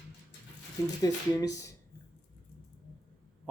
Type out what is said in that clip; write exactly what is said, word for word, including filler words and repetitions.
İkinci tespihimiz.